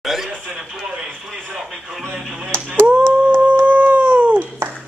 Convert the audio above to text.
Ready? Woo!